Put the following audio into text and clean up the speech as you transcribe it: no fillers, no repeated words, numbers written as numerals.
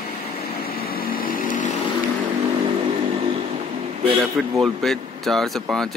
parapet wall पे 4 से 5